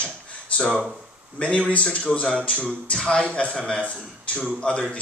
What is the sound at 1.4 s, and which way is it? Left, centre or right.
Speech, left.